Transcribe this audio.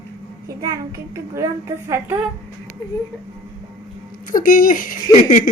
সিধা আমাকে একটু ঘুরান্ত সাথে। ওকে।